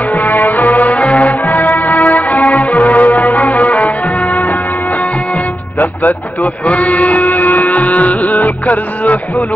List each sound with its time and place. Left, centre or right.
0.1 s music: left
5.8 s music: left